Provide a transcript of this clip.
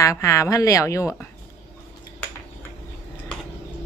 ากผ้าบ่ทันแล้วอยู่